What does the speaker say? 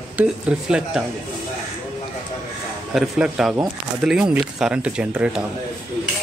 Reflect ஆகும். அதுலேயும் உங்களுக்கு கரண்ட்டு ஜென்ரேட் ஆகும்.